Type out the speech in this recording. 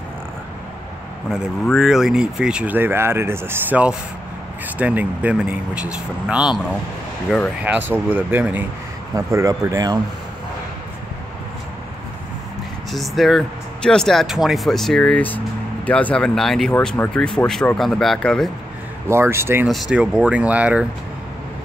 One of the really neat features they've added is a self-extending bimini, which is phenomenal. If you've ever hassled with a bimini, I put it up or down. This is their just at 20-foot series. It does have a 90 horse Mercury 4-stroke on the back of it. Large stainless steel boarding ladder.